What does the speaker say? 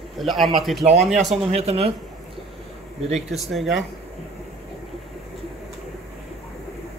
Eller Amatitlania som de heter nu. Blir riktigt snygga.